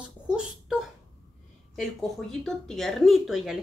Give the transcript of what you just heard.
Justo el cojollito tiernito, y ya les